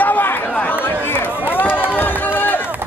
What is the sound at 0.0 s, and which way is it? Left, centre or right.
Chatter, left.